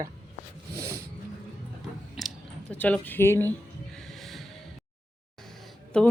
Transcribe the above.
তো চলো খেয়ে নিই। তো।